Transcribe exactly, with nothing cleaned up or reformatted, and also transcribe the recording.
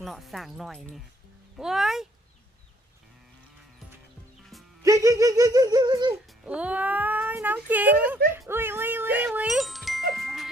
เนาะสั่งหน่อยนี่ โอ้ย โอ้ยน้ำขิงอุ้ยอุ้ยอุ้ยอุ้ย